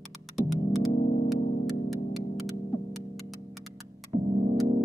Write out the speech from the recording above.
(no speech)